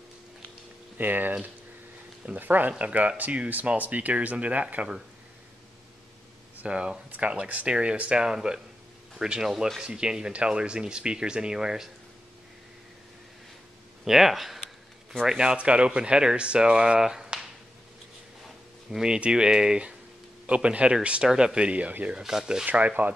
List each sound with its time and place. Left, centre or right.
0.9 s speech: right
6.6 s speech: right
14.0 s speech: centre
15.2 s speech: centre
18.9 s speech: centre
22.1 s speech: centre
22.7 s speech: right